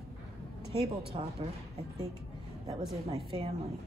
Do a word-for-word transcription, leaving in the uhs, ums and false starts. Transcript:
Table topper, I think that was in my family.